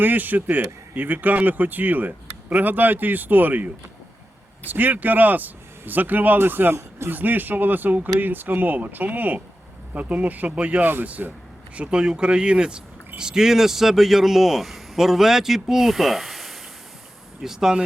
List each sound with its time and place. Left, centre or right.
0.0 s speech: right
4.7 s speech: right
11.7 s speech: centre